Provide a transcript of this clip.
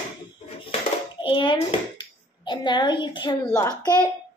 And now you can lock it.